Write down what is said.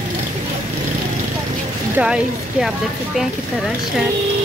Guys कि आप देख सकते हैं कितना रश है।